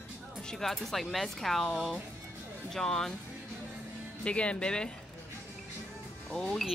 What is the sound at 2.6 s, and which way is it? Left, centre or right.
Speech, centre.